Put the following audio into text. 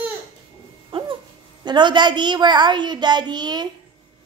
Hello, Daddy. Where are you, Daddy?